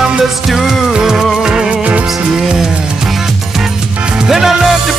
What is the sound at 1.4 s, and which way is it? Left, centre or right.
Music, centre.